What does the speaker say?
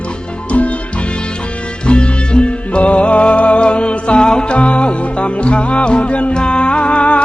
เบิ่งสาวเจ้าตำข้าวเดือนงา